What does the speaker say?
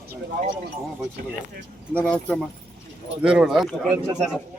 మంచిగా. అందరూ నమస్తే అమ్మా. ఇదే రోడా?